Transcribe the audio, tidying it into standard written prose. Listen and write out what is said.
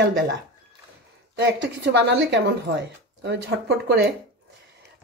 বেলা তো একটা কিছু বানালে কেমন হয়, তো ঝটপট করে।